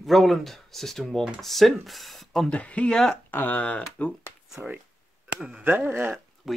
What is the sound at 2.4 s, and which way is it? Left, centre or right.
Speech, left.